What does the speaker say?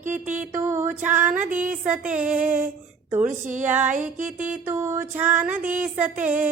किती तू छान दिसते, तुळशी आई किती तू छान दिसते.